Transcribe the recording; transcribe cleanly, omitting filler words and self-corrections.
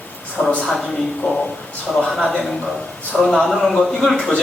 서로 사귐이 있고 서로 하나 되는 것, 서로 나누는 것, 이걸 교제.